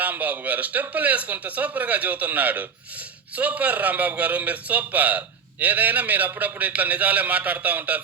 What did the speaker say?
రాంబాబు గారు స్టెప్పులు వేసుకుంటే సూపర్ గా చెబుతున్నాడు. సూపర్ రాంబాబు గారు, మీరు సూపర్. ఏదైనా మీరు అప్పుడప్పుడు ఇట్లా నిజాలే మాట్లాడుతూ ఉంటారు.